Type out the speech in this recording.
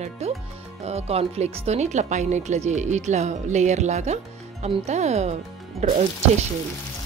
కార్న్ఫ్లేక్స్తో ఇట్లా పైన ఇట్లా లేయర్ లాగా అంతా చేసేయండి.